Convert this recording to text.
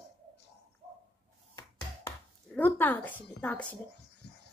Ну, так себе, так себе.